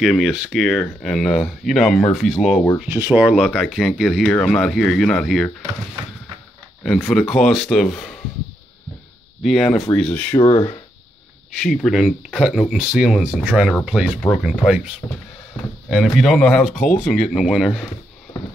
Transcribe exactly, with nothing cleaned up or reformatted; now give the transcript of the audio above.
Gave me a scare, and uh, you know how Murphy's Law works. Just for our luck, I can't get here. I'm not here. You're not here. And for the cost of the antifreeze is sure cheaper than cutting open ceilings and trying to replace broken pipes. And if you don't know how cold it's gonna get in the winter,